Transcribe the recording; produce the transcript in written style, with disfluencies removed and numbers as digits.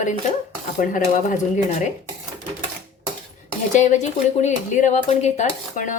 पर्यंत आपण हा रवा भाजून घेणार आहे. ह्याच्याऐवजी कुणी कुणी इडली रवा पण घेतात, पण.